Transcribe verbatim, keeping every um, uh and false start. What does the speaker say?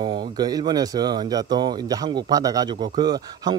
그 일본에서 이제 또 이제 한국 받아가지고 그 한국.